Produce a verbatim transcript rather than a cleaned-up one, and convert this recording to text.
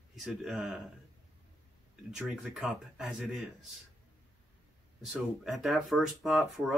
He said, uh, drink the cup as it is. So at that first spot for